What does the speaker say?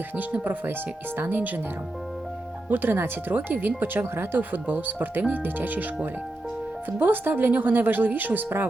Технічну професію і стане інженером. У 13 років він почав грати у футбол в спортивній дитячій школі. Футбол став для нього найважливішою справою.